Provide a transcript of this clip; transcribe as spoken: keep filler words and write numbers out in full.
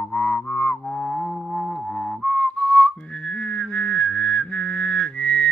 (no speech)